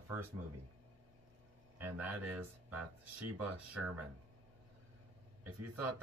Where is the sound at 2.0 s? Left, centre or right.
Right.